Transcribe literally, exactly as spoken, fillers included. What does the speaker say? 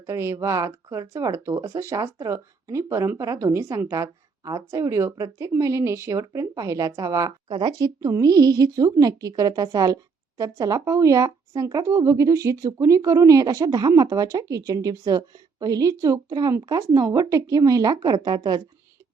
अडथळे, वाद, खर्च वाढतो असं शास्त्र आणि परंपरा दोन्ही सांगतात. आजचा व्हिडिओ प्रत्येक महिलेने शेवटपर्यंत पाहिलाच हवा. कदाचित तुम्हीही ही चूक नक्की करत असाल. तर चला पाहूया संक्रांत व भोगी दिवशी चुकूनही करू नयेत अशा दहा महत्त्वाच्या किचन टिप्स. पहिली चूक तर हमखास नव्वद टक्के महिला करतातच.